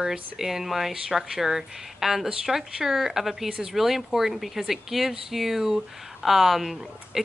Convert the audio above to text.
In my structure, and the structure of a piece is really important because it gives you